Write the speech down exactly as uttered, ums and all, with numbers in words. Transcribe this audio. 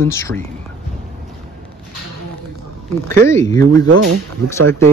Stream. Okay, here we go. Looks like they